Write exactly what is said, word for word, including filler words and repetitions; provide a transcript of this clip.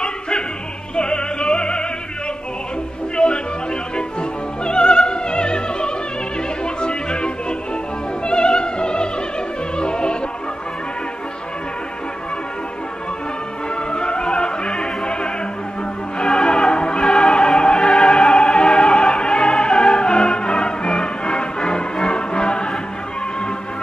Anche chiudere il mio cor, violenta mia ventura, uccide il tuo dolore.